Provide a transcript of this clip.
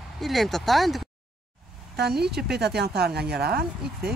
I lejmë të thahen. Tani që petat janë tharë nga njëra anë, i kthejmë.